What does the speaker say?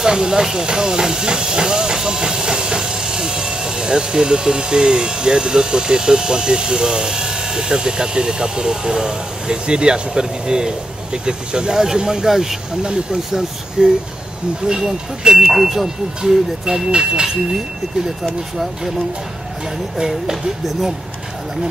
Sans relâche, sans ralenti, ça va 100%. Est-ce que l'autorité qui est de l'autre côté peut compter sur le chef de quartier de Kaporo pour les aider à superviser l'exécution? Là, je m'engage en âme et conscience que nous prendrons toutes les dispositions pour que les travaux soient suivis et que les travaux soient vraiment des normes, à la norme.